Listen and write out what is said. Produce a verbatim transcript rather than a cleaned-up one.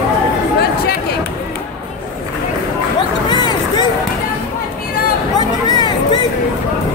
Good checking. Work the hands, D. Work the hands, D.